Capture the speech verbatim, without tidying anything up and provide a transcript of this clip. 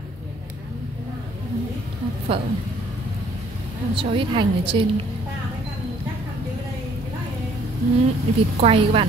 Bát phở. Cho ít hành ở trên. Ừ, vịt quay các bạn.